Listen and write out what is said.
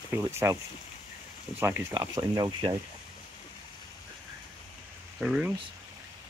Pool itself looks like it's got absolutely no shade. The rooms.